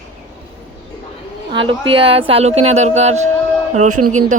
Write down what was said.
আলু পেঁয়াজ, আলু কেনা দরকার, রসুন কিনতে।